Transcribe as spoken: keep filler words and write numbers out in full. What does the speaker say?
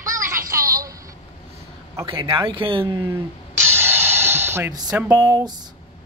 What was I saying? Okay, now you can play the cymbals.